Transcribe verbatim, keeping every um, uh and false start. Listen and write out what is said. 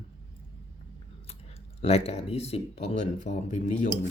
รายการที่สิบพอเงินฟอร์มพิมพ์นิยม